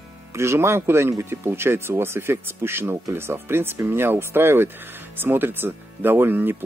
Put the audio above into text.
Прижимаем куда-нибудь, и получается у вас эффект спущенного колеса. В принципе, меня устраивает, смотрится довольно неплохо.